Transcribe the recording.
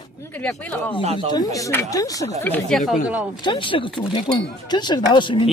你这边贵了啊！真是个真是个做的滚，真是个那个水。